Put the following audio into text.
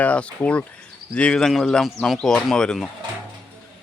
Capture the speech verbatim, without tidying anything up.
School ജീവിതങ്ങളെല്ലാം നമുക്ക് ഓർമ്മ വരുന്നു.